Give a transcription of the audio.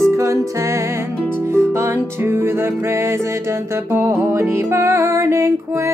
Discontent. Unto the President the bonny burning.